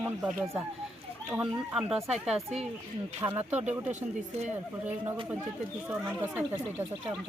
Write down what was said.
এমনভাবে যা। তখন আমরা চাইতে আছি, থানা তো ডেপুটেশন দিছে, এরপরে নগর পঞ্চায়েতে দিছে, আমরা চাইতেছি এটা যাতে আমরা।